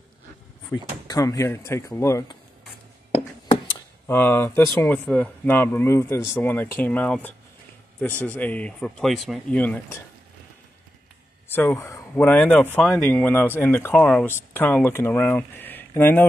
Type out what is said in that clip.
If we come here and take a look, this one with the knob removed is the one that came out. This is a replacement unit. So what I ended up finding when I was in the car, I was kind of looking around, and I noticed